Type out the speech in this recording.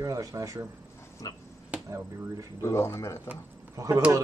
You have another Smashroom? No. That would be rude if you did. We will in a minute, though. We will.